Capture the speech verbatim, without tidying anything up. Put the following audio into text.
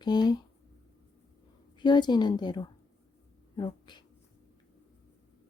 이렇게 휘어지는 대로 이렇게.